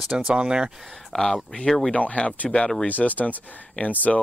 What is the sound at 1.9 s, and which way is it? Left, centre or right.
Speech, left.